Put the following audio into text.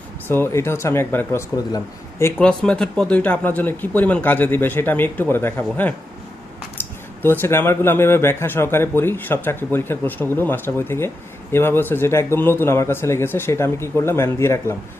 So এটা হচ্ছে আমি একবারে ক্রস করে দিলাম। এই ক্রস মেথড পদ্ধতিটা আপনার জন্য কি পরিমাণ কাজে দিবে সেটা আমি একটু পরে দেখাবো। হ্যাঁ, তো হচ্ছে গ্রামারগুলো আমি এভাবে ব্যাখ্যা সহকারে পড়ি, সব চাকরি পরীক্ষার প্রশ্নগুলো মাস্টার বই থেকে। এভাবে হচ্ছে যেটা একদম নতুন আমার কাছে লেগেছে সেটা আমি কি করলাম, এন দিয়ে রাখলাম।